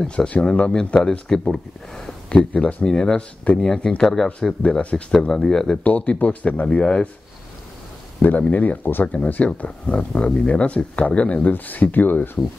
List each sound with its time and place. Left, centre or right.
0.0 s speech: centre
1.5 s speech: centre
2.2 s speech: left
4.6 s speech: left
5.3 s speech: centre
5.9 s speech: left
8.2 s speech: left
9.0 s speech: left
11.4 s speech: left